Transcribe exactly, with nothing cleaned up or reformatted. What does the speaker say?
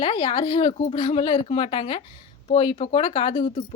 யாரும் எங்களை கூப்பிடாமலாம் இருக்க மாட்டாங்க. போய் இப்போ கூட காது குத்துக்கு.